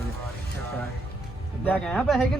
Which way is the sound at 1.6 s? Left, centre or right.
Centre.